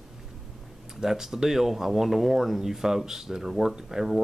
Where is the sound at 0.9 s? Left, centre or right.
Centre.